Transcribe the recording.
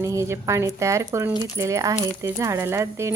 आणि हे जे पाणी तयार करून घेतलेले आहे ते झाडाला देणे.